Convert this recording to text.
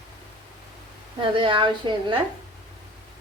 അത് ആവശ്യമില്ല.